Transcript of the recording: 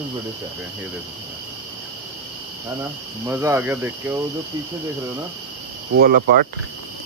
बड़े प्यारे हैं, ये देखो, है ना, मज़ा आ गया देख के। वो जो पीछे देख रहे हो ना, वो वाला पार्ट।